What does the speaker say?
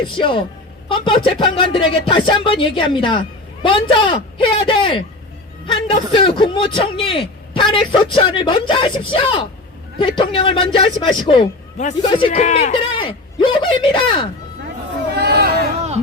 하십시오. 헌법재판관들에게 다시 한번 얘기합니다. 먼저 해야 될 한덕수 국무총리 탄핵소추안을 먼저 하십시오. 대통령을 먼저 하지 마시고. 이것이 국민들의 요구입니다.